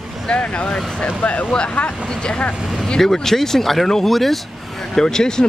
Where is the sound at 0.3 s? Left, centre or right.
Left.